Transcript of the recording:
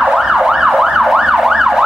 (no speech)